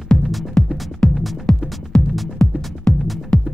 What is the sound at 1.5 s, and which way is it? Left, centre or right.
Music, left.